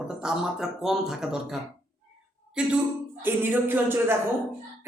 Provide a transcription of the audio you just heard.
অর্থাৎ তাপমাত্রা কম থাকা দরকার। কিন্তু এই নিরক্ষীয় অঞ্চলে দেখো।